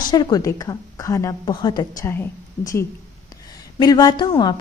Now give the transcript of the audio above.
अशर को देखा। खाना बहुत अच्छा है जी, मिलवाता हूँ।